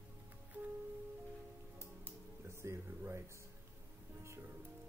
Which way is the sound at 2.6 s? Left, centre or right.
Right.